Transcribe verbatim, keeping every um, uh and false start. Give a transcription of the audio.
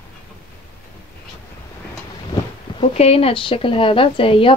وكاين هذا الشكل هذا حتى هي.